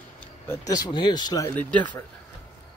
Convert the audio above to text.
But this one here is slightly different.